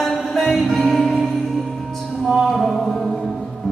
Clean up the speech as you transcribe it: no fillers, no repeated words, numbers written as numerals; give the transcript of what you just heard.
And maybe tomorrow.